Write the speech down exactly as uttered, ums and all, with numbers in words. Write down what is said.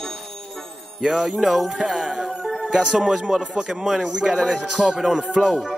Yeah, you know. Got so much motherfucking money, we got that extra carpet on the floor.